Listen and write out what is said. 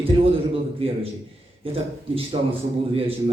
И 3 года уже был как верующий. Я так мечтал на свободу верующим.